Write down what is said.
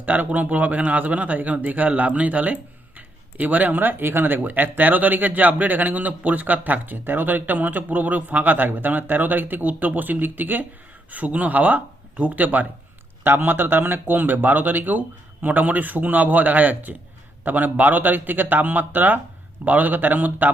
তার কোনো প্রভাব এখানে আসবে না, তাই এখানে দেখে আর লাভ নেই। তাহলে এবারে আমরা এখানে দেখব 13 তারিখের যে আপডেট, এখানে কিন্তু পরিষ্কার থাকছে। 13 তারিখটা মনে হচ্ছে পুরোপুরি ফাঁকা থাকবে, তার মানে 13 তারিখ থেকে উত্তর পশ্চিম দিক থেকে শুকনো হাওয়া ঢুকতে পারে, তাপমাত্রা তার মানে কমবে। 12 তারিখেও মোটামুটি শুকনো আবহাওয়া দেখা যাচ্ছে, তার মানে 12 তারিখ থেকে তাপমাত্রা 12 থেকে 13-র মধ্যে।